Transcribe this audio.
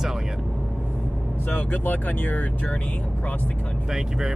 Selling it. So good luck on your journey across the country. Thank you very